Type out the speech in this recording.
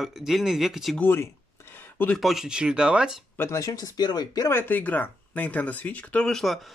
Отдельные две категории. Буду их по очереди чередовать, поэтому начнем с первой. Первая — это игра на Nintendo Switch, которая вышла.